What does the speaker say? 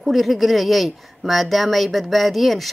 Ku dhiirigelinayay maadaama ay badbaadiyeen.